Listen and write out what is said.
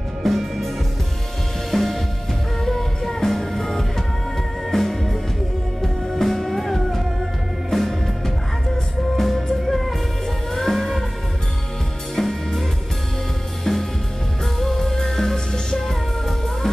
I don't care for happy. I just want to praise and I want us to share the world.